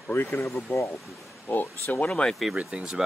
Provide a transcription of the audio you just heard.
Or you can have a ball. Well, so one of my favorite things about